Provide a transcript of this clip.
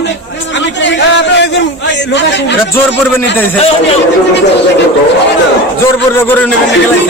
এটা জোর পূর্বে নিতে হয়েছে, জোর পূর্বে গরু নেবেন।